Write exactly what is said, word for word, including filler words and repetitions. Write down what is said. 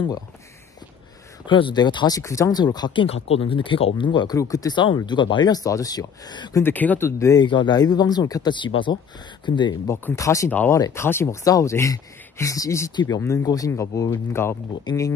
거야. 그래가지고 내가 다시 그 장소를 갔긴 갔거든. 근데 걔가 없는 거야. 그리고 그때 싸움을 누가 말렸어, 아저씨가. 근데 걔가 또 내가 라이브 방송을 켰다 집 와서. 근데 막 그럼 다시 나와래. 다시 막 싸우재. 씨씨티비 없는 곳인가 뭔가 뭐 앵앵.